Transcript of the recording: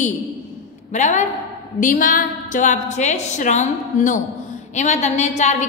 બરાબર? ડીમાં જવાબ છે શ્રમનો. એમાં તમને ચાર.